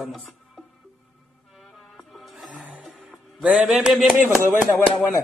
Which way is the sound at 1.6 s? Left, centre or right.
Centre.